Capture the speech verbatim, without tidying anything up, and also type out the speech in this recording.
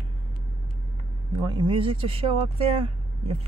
You want your music to show up there? Your